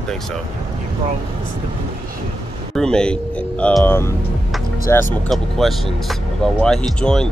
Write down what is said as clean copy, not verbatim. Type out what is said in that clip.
Think so. Bro, this is the booty shit. Roommate, just asked him a couple questions about why he joined.